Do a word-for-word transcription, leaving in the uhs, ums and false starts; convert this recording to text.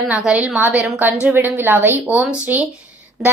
நகரில் மாபெரும் கன்றுவிடும் விழாவை ஓம் ஸ்ரீ.